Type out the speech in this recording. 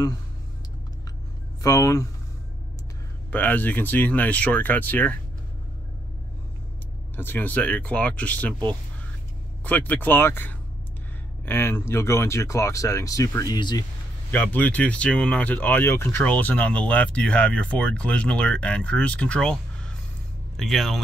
Phone, but as you can see, nice shortcuts here. That's going to set your clock, just simple. Click the clock and you'll go into your clock settings. Super easy. You got Bluetooth, steering wheel mounted audio controls, and on the left you have your forward collision alert and cruise control. Again, only